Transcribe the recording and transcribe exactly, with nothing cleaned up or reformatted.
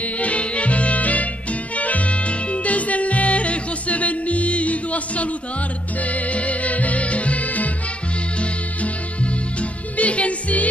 Desde lejos he venido a saludarte, Virgencita.